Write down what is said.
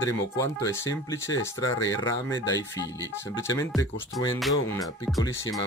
Vedremo quanto è semplice estrarre il rame dai fili, semplicemente costruendo una piccolissima